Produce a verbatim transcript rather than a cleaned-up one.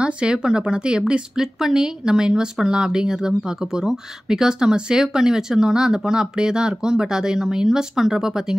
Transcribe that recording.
Save பண்ணுற பணத்தை எப்படி ஸ்ப்ளிட் பண்ணி நம்ம இன்வெஸ்ட் பண்ணலாம் அப்படிங்கிறதும் பார்க்க போகிறோம். Because நம்ம சேவ் பண்ணி வச்சுருந்தோன்னா அந்த பணம் அப்படியே தான் இருக்கும். பட் அதை நம்ம இன்வெஸ்ட் பண்ணுறப்ப பார்த்திங்கன்னா.